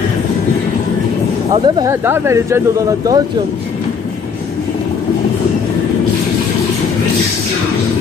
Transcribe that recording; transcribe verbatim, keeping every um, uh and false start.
I've never heard that many jingles on a dodge jump.